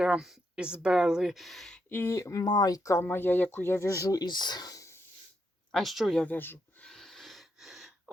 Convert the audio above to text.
Із Бели. І майка моя, яку я в'яжу із. А що я в'яжу?